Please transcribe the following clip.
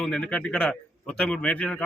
ఉంది. ఎందుకంటే ఇక్కడ మొత్తం ఇప్పుడు మేడ్చల్.